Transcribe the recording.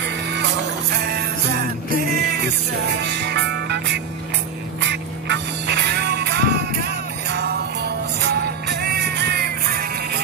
Both hands and make a stash.